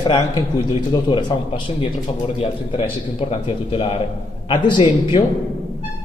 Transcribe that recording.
Franca in cui il diritto d'autore fa un passo indietro a favore di altri interessi più importanti da tutelare. Ad esempio,